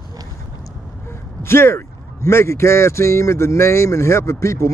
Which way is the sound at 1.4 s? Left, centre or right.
Left.